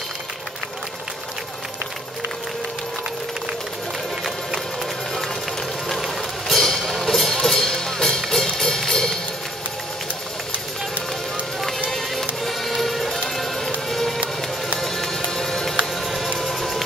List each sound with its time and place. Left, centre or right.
5.9 s music: centre
6.7 s music: centre
11.9 s music: centre
15.8 s music: centre
16.3 s a sound: centre